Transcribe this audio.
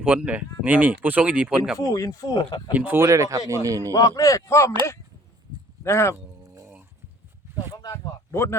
พลเลยนี่ผู้ทรงอิทธิพลครับ อินฟูอินฟู อินฟูได้เลยครับนี่นี่นี่ บอกเลขพร้อมนี่นะครับ โอ้ บท